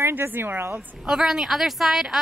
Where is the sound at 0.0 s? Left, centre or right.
Right.